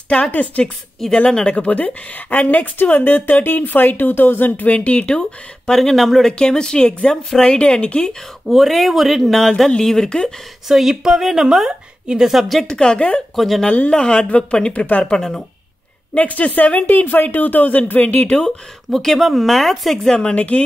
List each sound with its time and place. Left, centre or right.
0.3 s speech: left
1.1 s speech: left
1.7 s speech: left
4.5 s speech: left
5.7 s speech: centre
6.3 s speech: centre
8.5 s speech: centre
10.7 s a woman's voice: centre
12.6 s speech: left
15.1 s speech: centre
16.2 s speech: left
18.9 s speech: centre
20.1 s speech: centre
20.3 s speech: left